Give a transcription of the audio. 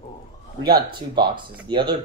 We got two boxes. The other